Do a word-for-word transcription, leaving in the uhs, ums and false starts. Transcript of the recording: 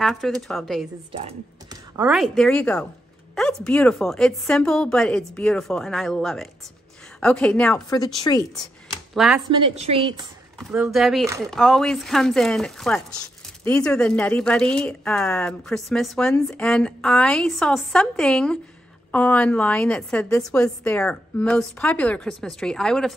After the twelve days is done. All right, there you go. That's beautiful. It's simple, but it's beautiful, and I love it. Okay, now for the treat. Last minute treat, Little Debbie, it always comes in clutch. These are the Nutty Buddy um, Christmas ones, and I saw something online that said this was their most popular Christmas treat. I would have